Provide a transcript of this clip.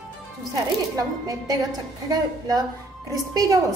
చూసారా, ఇట్లా మెత్తగా చక్కగా ఇట్లా క్రిస్పీగా.